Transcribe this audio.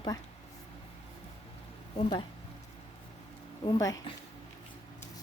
ไป อุ้มไป อุ้มไป